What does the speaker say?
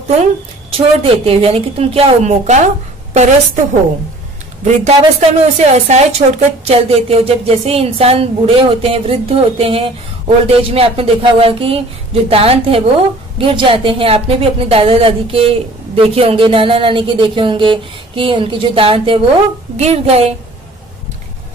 तुम छोड़ देते हो, यानी कि तुम क्या हो, मौका परस्त हो। वृद्धावस्था में उसे असहाय छोड़कर चल देते हो। जब जैसे इंसान बूढ़े होते हैं, वृद्ध होते हैं, ओल्ड एज में आपने देखा होगा कि जो दांत है वो गिर जाते हैं। आपने भी अपने दादा दादी के देखे होंगे, नाना नानी के देखे होंगे कि उनके जो दांत है वो गिर गए।